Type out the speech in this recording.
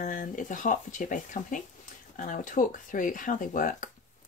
And it's a Hertfordshire based company, and I will talk through how they work.